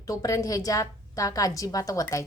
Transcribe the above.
तोपर्यंत ह्याच्यात ताक अजिबात वतायचं.